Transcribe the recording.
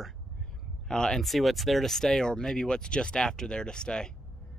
And see what's there to stay, or maybe what's just after there to stay.